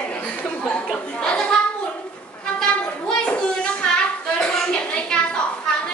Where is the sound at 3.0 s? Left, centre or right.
Centre.